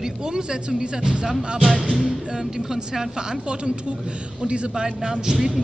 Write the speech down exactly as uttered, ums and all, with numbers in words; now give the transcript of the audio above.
Die Umsetzung dieser Zusammenarbeit in äh, dem Konzern Verantwortung trug, und diese beiden Namen spielten.